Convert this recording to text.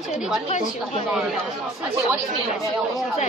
你这款想法的。而且我里面有没有用。在。